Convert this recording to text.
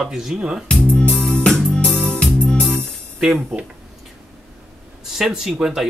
Acordezinho, né? Tempo 158.